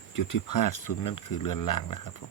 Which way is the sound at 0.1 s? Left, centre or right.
Left.